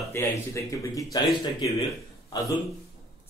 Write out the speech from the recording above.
ते 80% पैकी 40% वेळ अजून.